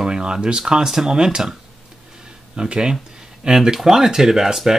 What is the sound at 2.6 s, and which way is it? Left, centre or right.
Speech, right.